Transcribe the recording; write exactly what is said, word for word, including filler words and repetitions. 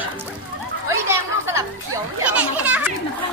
เฮ้ยแดงต้องสลับเขียวไม่ใช่เหรอ?